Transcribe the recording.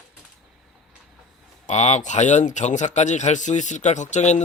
아, 과연 경사까지 갈 수 있을까 걱정했는데.